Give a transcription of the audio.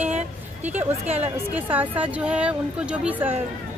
हैं, ठीक है। उसके साथ साथ जो है उनको जो भी।